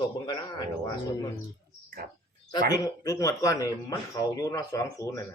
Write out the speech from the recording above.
ชคเบิ่งกันนะเดี๋ยวว่าสวดมนต์ ครับ ก็จุดงวดก้อนนี่มันเข้าอยู่เนาะ20นั่นน่ะ